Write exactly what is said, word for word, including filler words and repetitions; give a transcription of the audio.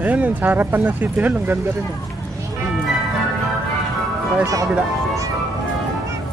Ayan, sa harapan ng City Hall, ang ganda rin. Oh. Hmm. Tayo sa kabila.